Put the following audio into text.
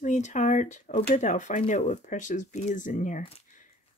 Sweetheart. Oh, good. I'll find out what Precious Bee is in here.